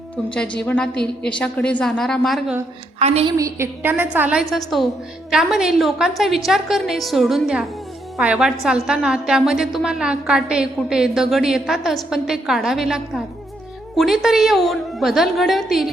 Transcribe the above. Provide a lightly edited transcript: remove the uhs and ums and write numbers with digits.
तुमच्या जीवनातील यशाकडे जाणारा मार्ग हा नेहमी एकट्याने चालायचा असतो. त्यामध्ये लोकांचा विचार करणे सोडून द्या. पायवाट चालताना त्यामध्ये तुम्हाला काटे कुटे दगड येतातच, पण ते काढावे लागतात. कुणीतरी येऊन बदल घडवतील.